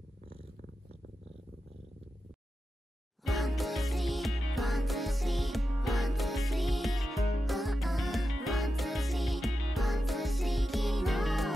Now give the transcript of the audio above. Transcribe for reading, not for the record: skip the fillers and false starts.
One, two, three, one, two, three, one, two, three, one, two, three, one, two, three. 昨日。